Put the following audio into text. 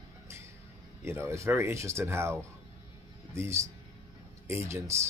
You know, it's very interesting how these agents